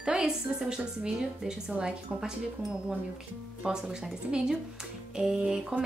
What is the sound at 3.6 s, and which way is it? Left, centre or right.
Speech, centre.